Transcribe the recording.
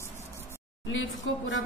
Leaf को पूरा।